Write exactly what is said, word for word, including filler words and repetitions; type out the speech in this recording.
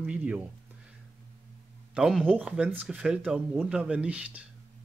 Video. Daumen hoch, wenn es gefällt, Daumen runter, wenn nicht.